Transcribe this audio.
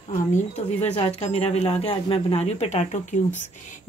आमीन। तो व्यूअर्स, आज का मेरा व्लॉग है, आज मैं बना रही हूँ पोटैटो क्यूब्स।